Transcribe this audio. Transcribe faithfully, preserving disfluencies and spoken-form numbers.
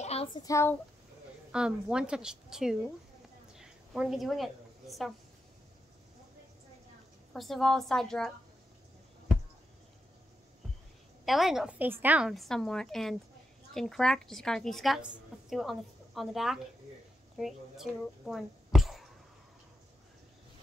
Alcatel um, One Touch two. We're gonna be doing it. So, first of all, side drop. That landed face down somewhat and didn't crack, just got a few scuffs. Let's do it on the on the back. Three, two, one.